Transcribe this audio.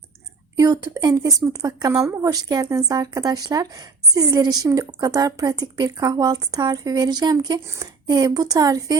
YouTube Enfes Mutfak kanalıma hoş geldiniz arkadaşlar. Sizlere şimdi o kadar pratik bir kahvaltı tarifi vereceğim ki bu tarifi